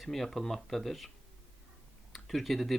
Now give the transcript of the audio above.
Yapılmaktadır. Türkiye'de.